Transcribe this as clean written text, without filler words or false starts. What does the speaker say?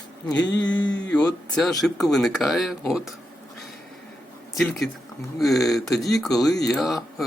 І от ця ошибка виникає от тільки тоді, коли я